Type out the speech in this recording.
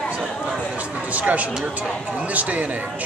Part of this, the discussion, your take, in this day and age.